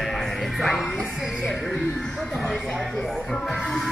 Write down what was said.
转移视线，不同的小姐。